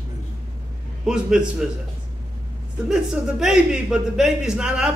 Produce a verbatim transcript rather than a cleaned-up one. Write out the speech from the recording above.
Whose mitzvah is it? It's the mitzvah of the baby, but the baby's not.